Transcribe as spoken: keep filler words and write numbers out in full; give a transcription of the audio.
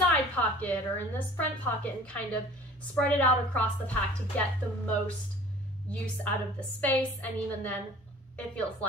Side pocket or in this front pocket and kind of spread it out across the pack to get the most use out of the space. And even then, it feels like